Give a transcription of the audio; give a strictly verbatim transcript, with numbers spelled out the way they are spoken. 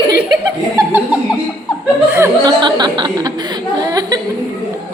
ഈ.